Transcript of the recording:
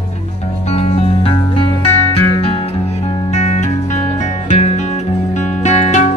(no speech)